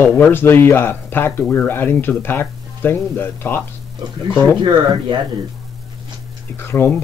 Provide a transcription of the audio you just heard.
Where's the pack that we were adding to the pack thing? The Topps? The Chrome? Sure already added it. The Chrome.